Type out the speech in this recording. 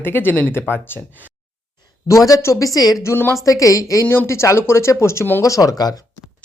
থেকে জেনে নিতে পারছেন। 2024-এর জুন মাস থেকেই এই নিয়মটি চালু করেছে পশ্চিমবঙ্গ সরকার।